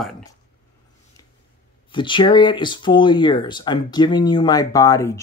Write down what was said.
The chariot is fully yours. I'm giving you my body,